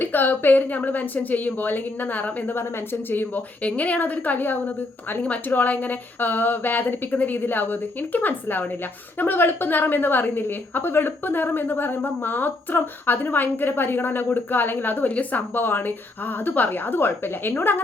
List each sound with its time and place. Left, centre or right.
0.0 s a woman's voice: left